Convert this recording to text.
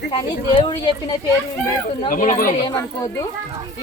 కానీ దేవుడు చెప్పిన పేరు మేము పెడుతున్నాం, మీరందరూ ఏమనుకోవద్దు.